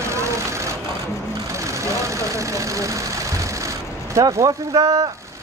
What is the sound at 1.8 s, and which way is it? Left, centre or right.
Speech, right.